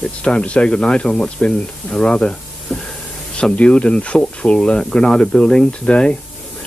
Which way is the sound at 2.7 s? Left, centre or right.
Centre.